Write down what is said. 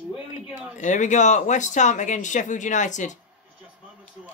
Here we go. West Ham against Sheffield United.